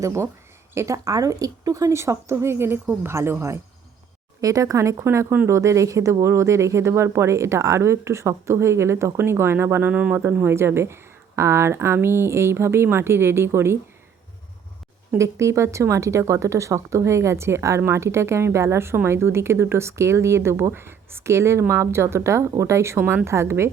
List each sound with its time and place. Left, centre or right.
0.0 s speech: right
4.4 s speech: right
9.9 s speech: centre
10.3 s a woman's voice: right
15.2 s speech: right